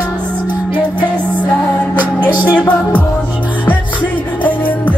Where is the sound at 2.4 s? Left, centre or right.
Centre.